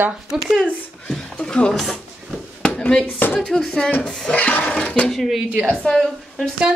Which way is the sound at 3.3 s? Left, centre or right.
Centre.